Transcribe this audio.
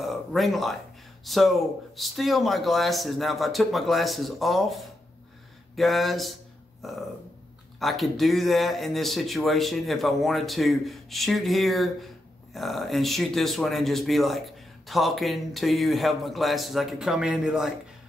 ring light. So still my glasses. Now, if I took my glasses off, guys, I could do that in this situation if I wanted to shoot here and shoot this one and just be like talking to you, have my glasses. I could come in and be like,